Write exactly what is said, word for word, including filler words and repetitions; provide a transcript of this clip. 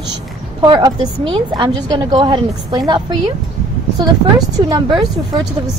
Part of this means. I'm just going to go ahead and explain that for you. So the first two numbers refer to the